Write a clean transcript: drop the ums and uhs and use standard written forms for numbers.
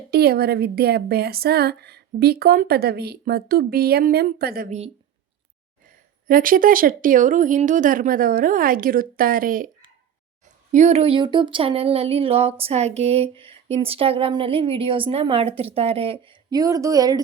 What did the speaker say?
ಶೆಟ್ಟಿಯವರ ವಿದ್ಯಾಭ್ಯಾಸ BCom ಪದವಿ ಮತ್ತು BMM ಪದವಿ. ರಕ್ಷಿತಾ ಶೆಟ್ಟಿಯವರು ಹಿಂದೂ ಧರ್ಮದವರು ಆಗಿರುತ್ತಾರೆ. ಇವರು ಯೂಟ್ಯೂಬ್ ಚಾನೆಲ್ನಲ್ಲಿ ವ್ಲಾಗ್ಸ್ ಹಾಗೆ ಇನ್ಸ್ಟಾಗ್ರಾಮ್ನಲ್ಲಿ ವಿಡಿಯೋಸ್ನ ಮಾಡ್ತಿರ್ತಾರೆ. ಇವ್ರದ್ದು ಎರಡು.